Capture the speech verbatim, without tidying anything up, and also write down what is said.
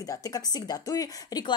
Ты как всегда, то и реклама.